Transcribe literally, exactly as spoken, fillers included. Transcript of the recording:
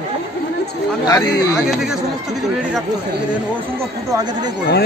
আমি আগে আগে থেকে সমস্ত কিছু রেডি রাখতে হয়। এই যে দেখেন, অসংখ্য ফুটো আগে থেকেই করে।